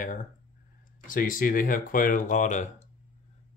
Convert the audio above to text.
There. So you see they have quite a lot of